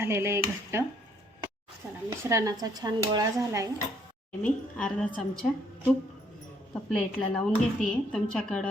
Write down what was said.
झालेलं आहे घट्ट. चला, मिश्रणाचा छान गोळा झाला आहे. मी अर्धा चमचा तूप तर प्लेटला लावून घेते. तुमच्याकडं.